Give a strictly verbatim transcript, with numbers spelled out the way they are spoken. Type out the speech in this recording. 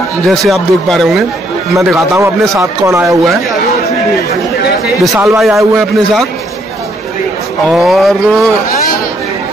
जैसे आप देख पा रहे होंगे, मैं दिखाता हूँ अपने साथ कौन आया हुआ है। विशाल भाई आए हुए हैं अपने साथ और।